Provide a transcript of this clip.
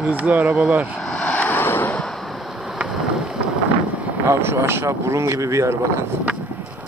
Hızlı arabalar. Abi şu aşağı burun gibi bir yer bakın.